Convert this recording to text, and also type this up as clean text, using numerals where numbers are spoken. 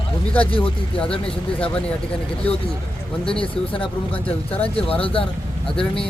भूमिका जी होती ती आदरणीय शिंदे साहेबांनी या ठिकाणी घेतली होती. वंदनीय शिवसेना प्रमुखांच्या विचारांचे वारसदार आदरणीय.